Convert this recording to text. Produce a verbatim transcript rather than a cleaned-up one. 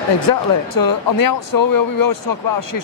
Exactly. So on the outsole, we, we always talk about our shoes.